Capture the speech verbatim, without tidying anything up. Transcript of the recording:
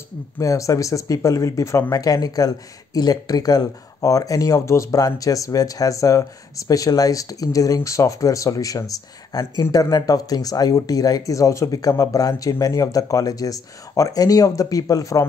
uh, services people will be from mechanical, electrical, or any of those branches which has a specialized engineering software solutions. And Internet of Things, I O T, right, is also become a branch in many of the colleges, or any of the people from.